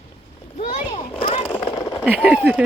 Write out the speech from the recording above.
Böyle.